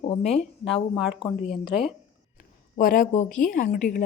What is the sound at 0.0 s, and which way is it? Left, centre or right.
Speech, left.